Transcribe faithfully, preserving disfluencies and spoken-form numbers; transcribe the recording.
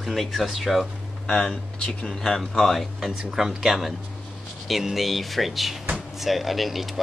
And leek sausage roll and chicken and ham pie and some crumbed gammon in the fridge, so I didn't need to buy.